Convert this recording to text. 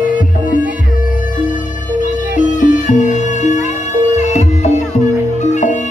(no speech)